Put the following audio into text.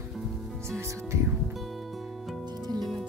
З висоти упав. Тетя Ліна.